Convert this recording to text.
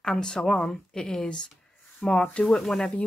and so on. It is more do it whenever you